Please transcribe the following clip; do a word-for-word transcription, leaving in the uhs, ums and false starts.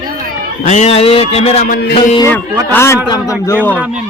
અહીંયા એ કેમેરામેન ની પાંચ, તમે તમે જુઓ.